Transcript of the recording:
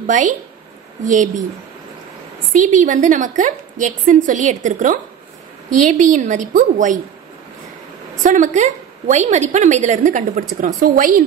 By AB. CB வந்து நமக்கு எக்ஸ்ன்னு சொல்லி எடுத்திருக்கிறோம். ஏபியின் மதிப்பு ஒய். ஸோ நமக்கு ஒய் மதிப்பை நம்ம இதிலிருந்து கண்டுபிடிச்சிக்கிறோம். ஸோ ஒய் இந்த